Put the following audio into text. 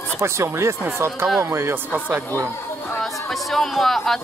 Спасем лестницу, от кого мы ее спасать будем? Спасем от